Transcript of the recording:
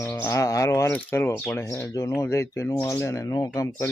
હારો હાર જ કરવો પડે છે. જો ન જાય તો ન હાલે અને ન કામ કરી.